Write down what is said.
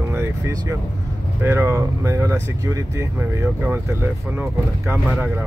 Un edificio, pero me dio la security, me vio con el teléfono, con la cámara grabando.